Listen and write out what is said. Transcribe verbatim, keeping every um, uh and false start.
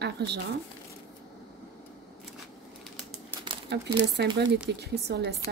Argent. Ah, puis le symbole est écrit sur le sac.